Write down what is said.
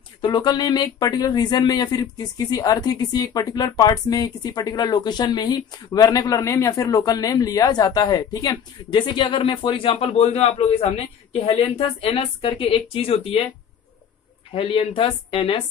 तो local name एक particular reason में या फिर किसी अर्थ के किसी एक पर्टिकुलर पार्ट्स में, किसी पर्टिकुलर लोकेशन में ही वर्नाकुलर नेम या फिर लोकल नेम लिया जाता है, ठीक है। जैसे कि अगर मैं फॉर एग्जांपल बोल दूं आप लोगों के सामने कि हेलियंथस एनस करके एक चीज होती है, हेलियंथस एनस।